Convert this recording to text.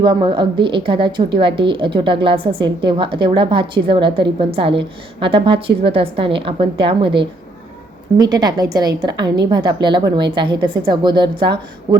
किंवा मग अगदी एखादा छोटी वाटी, छोटा ग्लास असेल तेव्हा तेवढा भात शिजवला तरी पण चालेल. आता भात शिजवत असताना आपण त्यामध्ये मीठ टाकायचं नाही, तर आळणी भात आपल्याला बनवायचा आहे. तसेच अगोदरचा.